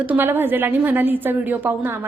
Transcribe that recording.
तुम्हाला भाजेल आणि म्हणाल हिचा व्हिडिओ पाहून आम्हाला.